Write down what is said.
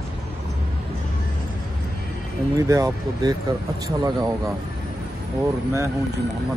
उम्मीद है आपको देखकर अच्छा लगा होगा। और मैं हूं जी मोहम्मद।